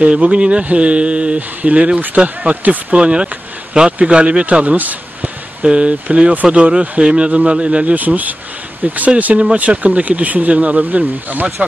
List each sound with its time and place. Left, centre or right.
0.0 s speech: right
2.5 s speech: right
2.9 s speech: right
5.6 s speech: right
7.0 s speech: centre
7.2 s speech: right
7.8 s speech: right